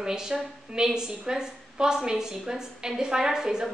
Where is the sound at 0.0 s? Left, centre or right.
Centre.